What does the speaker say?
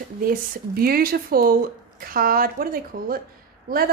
This beautiful card, what do they call it? Leather.